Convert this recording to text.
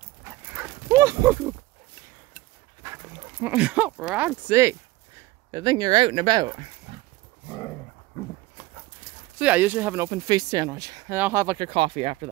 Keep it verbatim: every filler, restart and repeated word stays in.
Roxy, I think you're out and about. So yeah, I usually have an open face sandwich, and I'll have like a coffee after that.